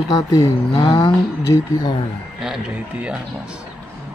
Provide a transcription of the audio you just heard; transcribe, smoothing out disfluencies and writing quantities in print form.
Tating ng JTR. Yan, JTR, boss.